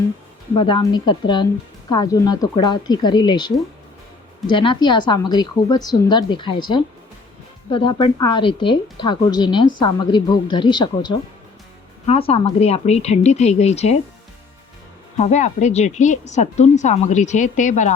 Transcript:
બદામની કતરન, કાજુના ટુકડાથી કરી લઈશું, જેનાથી આ સામગ્રી ખૂબ જ સુંદર દેખાય છે. બધા પણ આ રીતે ઠાકોરજીને સામગ્રી ભોગ ધરી શકો છો. આ સામગ્રી આપણી ઠંડી થઈ ગઈ છે. હવે આપણે જેટલી સત્તુની સામગ્રી છે તે બરાબર.